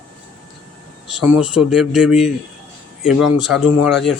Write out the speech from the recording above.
সমস্ত দেবদেবীর এবং সাধু মহারাজের।